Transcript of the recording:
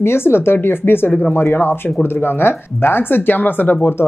FPS இல்லை 30 FPS எடுக்கிற மாதிரியான ஆப்ஷன் கொடுத்துருக்காங்க. Back side camera செட்டை பொறுத்த